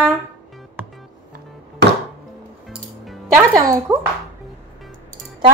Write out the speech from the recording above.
تعا تعا مونكو.